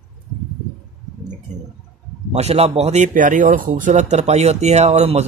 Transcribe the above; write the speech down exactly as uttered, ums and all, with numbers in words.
देखिए माशाल्लाह बहुत ही प्यारी और ख़ूबसूरत तरपाई होती है और।